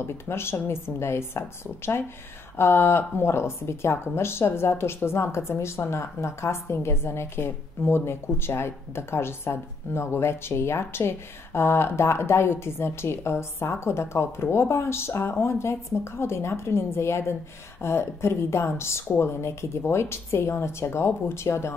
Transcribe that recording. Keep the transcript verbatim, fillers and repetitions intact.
Biti mršav, mislim da je i sad slučaj. Uh, moralo se biti jako mršav, zato što znam kad sam išla na, na castinge za neke modne kuće, aj da kaže sad mnogo veće i jače, uh, da daju ti znači sako da kao probaš, a on recimo kao da je napravljen za jedan uh, prvi dan škole neke djevojčice i ona će ga obući i ode.